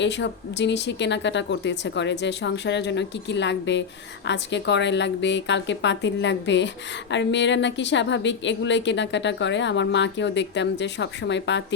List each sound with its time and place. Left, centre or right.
0.0 s a woman's voice: left